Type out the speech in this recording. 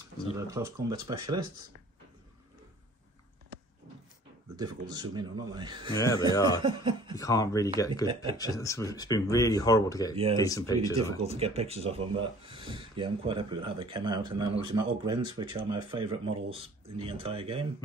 So they're close combat specialists. They're difficult to zoom in on, aren't they? Yeah, they are. You can't really get good pictures. It's been really horrible to get decent pictures. Really difficult to get pictures of them, but yeah, I'm quite happy with how they came out. And then obviously my Ogryns, which are my favourite models in the entire game.